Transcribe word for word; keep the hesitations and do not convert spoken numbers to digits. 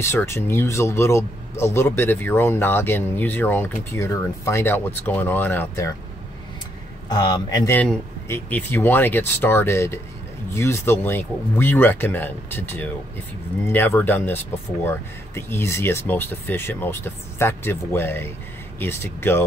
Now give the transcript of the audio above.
Research and use a little a little bit of your own noggin, use your own computer and find out what's going on out there. Um, and then if you want to get started, use the link. What we recommend to do, if you've never done this before, the easiest, most efficient, most effective way is to go